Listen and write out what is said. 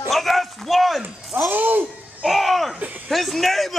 Of S1 or his neighbor.